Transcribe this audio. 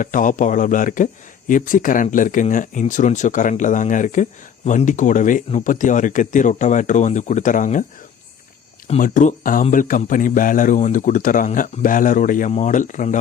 Top அவைலபிளாக இருக்குது. FC கரண்ட்டில் இருக்குங்க. இன்சூரன்ஸும் கரண்ட்டில் தாங்க இருக்குது. வண்டி கூடவே 36 கத்தி ரொட்டவேட்டரும் வந்து கொடுத்துறாங்க. மற்றும் ஆம்பல் கம்பெனி பேலரும் வந்து கொடுத்துறாங்க. பேலருடைய மாடல்.